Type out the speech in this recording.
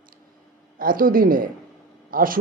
এতদিনে আশু।